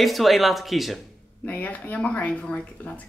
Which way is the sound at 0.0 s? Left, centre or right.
Centre.